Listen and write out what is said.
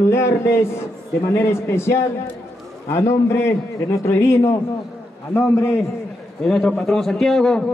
Saludarles de manera especial a nombre de nuestro divino, a nombre de nuestro patrón Santiago.